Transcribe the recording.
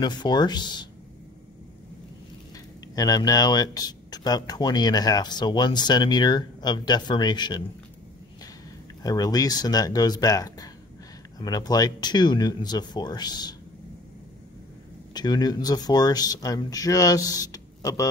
Of force, and I'm now at about 20 and a half, so 1 centimeter of deformation. I release and that goes back. I'm going to apply 2 newtons of force. 2 newtons of force, I'm just above.